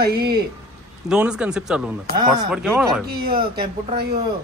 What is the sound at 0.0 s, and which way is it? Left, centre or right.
Speech, right.